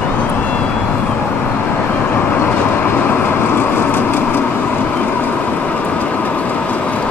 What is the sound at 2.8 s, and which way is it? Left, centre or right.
Vehicle, left.